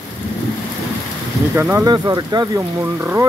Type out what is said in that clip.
Mi canal es Arcadio Monroy.